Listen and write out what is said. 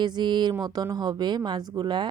কেজির মতন হবে মাছগুলা।